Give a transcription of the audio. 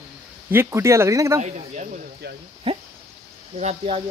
ये कुटिया लग रही है ना एकदम। है?